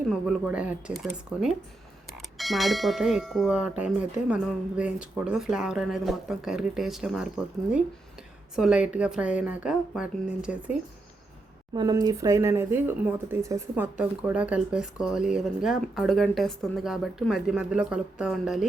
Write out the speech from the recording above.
నువ్వులు కూడా యాడ్ చేసేసుకొని మాడిపోతే ఎక్కువ టైం అయితే మనం వేయించకూడదు, ఫ్లేవర్ అనేది మొత్తం కర్రీ టేస్టే మారిపోతుంది. సో లైట్గా ఫ్రై అయినాక వాటిని దించేసి మనం ఈ ఫ్రైని అనేది మూత తీసేసి మొత్తం కూడా కలిపేసుకోవాలి. ఈవెన్గా అడుగంటేస్తుంది కాబట్టి మధ్య మధ్యలో కలుపుతూ ఉండాలి.